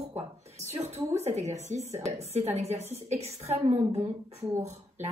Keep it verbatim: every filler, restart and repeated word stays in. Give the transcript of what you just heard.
Pourquoi? Surtout, cet exercice, c'est un exercice extrêmement bon pour la